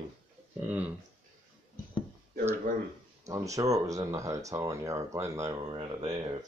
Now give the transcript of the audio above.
Yarra Glen. I'm sure it was in the hotel in Yarra Glen. They were out of there.